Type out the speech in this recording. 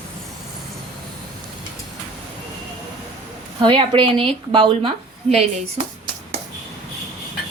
હવે આપણે એને એક બાઉલમાં લઈ લઈશું.